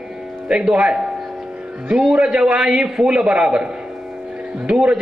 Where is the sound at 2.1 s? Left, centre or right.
Right.